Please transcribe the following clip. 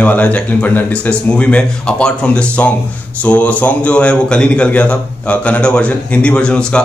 वाला है जैकलिन फर्नांडिस का इस मूवी में, apart from this song. So song जो है वो कल ही निकल गया था, कन्नड़ा वर्जन, हिंदी वर्जन उसका।